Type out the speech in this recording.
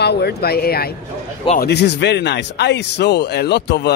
Powered by AI. Wow, this is very nice. I saw a lot of